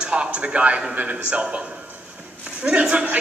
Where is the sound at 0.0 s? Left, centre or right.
Right.